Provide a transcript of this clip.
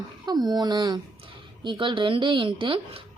இப்போ 3 equal 2 into.